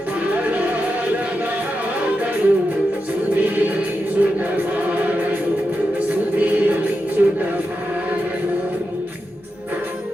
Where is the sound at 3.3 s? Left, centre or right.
Right.